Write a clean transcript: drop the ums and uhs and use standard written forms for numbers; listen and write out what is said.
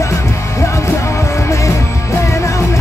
Don't me, and I'm